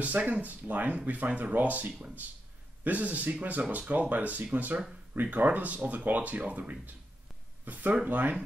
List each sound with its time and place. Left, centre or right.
0.0 s speech: right